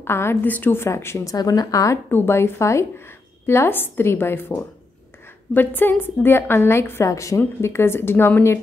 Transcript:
Add these two fractions. I'm going to add 2 by 5 plus 3 by 4. But since they are unlike fraction, because denominator